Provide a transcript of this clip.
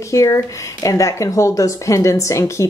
here, and that can hold those pendants and keep